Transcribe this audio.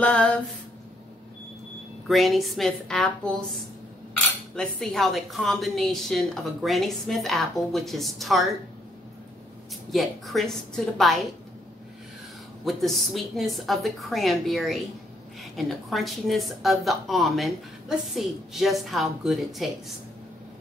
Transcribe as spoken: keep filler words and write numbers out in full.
Love Granny Smith apples. Let's see how the combination of a Granny Smith apple, which is tart yet crisp to the bite, with the sweetness of the cranberry and the crunchiness of the almond. Let's see just how good it tastes.